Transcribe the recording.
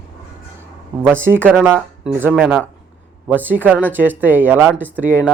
వశీకరణ నిజమేనా? వశీకరణ చేస్తే ఎలాంటి స్త్రీ అయినా.